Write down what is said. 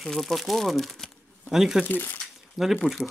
Запакованы. Они, кстати, на липучках.